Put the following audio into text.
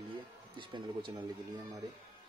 लिए, इस पैनल को चलाने के लिए हमारे।